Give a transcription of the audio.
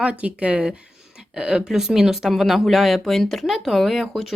Тільки плюс-мінус там вона гуляє по інтернету, але я хочу.